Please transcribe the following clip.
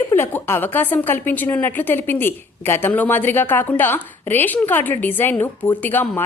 మార్పులకు అవకాశం కల్పించనున్నట్లు తెలిపింది. గతంలో మాదిరిగా కాకుండా రేషన్ కార్డుల డిజైన్ను పూర్తిగా